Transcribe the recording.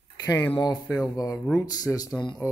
Came off of a root system